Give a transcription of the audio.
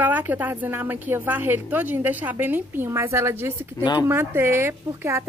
Lá que eu tava dizendo à mãe que ia varrer ele todinho, deixar bem limpinho. Mas ela disse que tem que manter, porque a